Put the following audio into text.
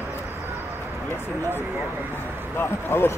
Alo.